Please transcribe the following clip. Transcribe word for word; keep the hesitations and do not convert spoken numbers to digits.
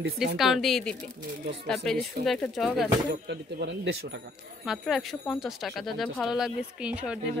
Discount দিয়ে দিবে। তারপরে যে সুন্দর একটা জগ আছে, জগটা দিতে পারেন দেড়শো টাকা, মাত্র একশো পঞ্চাশ টাকা। যা যা ভালো লাগবে স্ক্রিনশট দিয়ে।